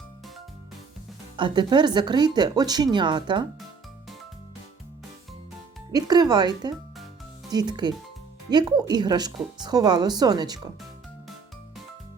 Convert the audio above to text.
А тепер закрийте оченята. Відкривайте. Дітки, яку іграшку сховало сонечко?